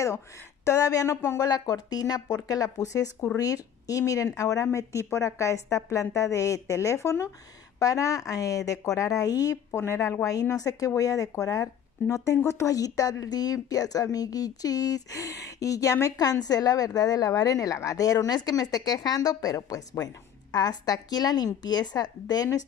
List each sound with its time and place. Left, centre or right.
0.7 s speech: left
1.4 s speech: left
9.8 s speech: left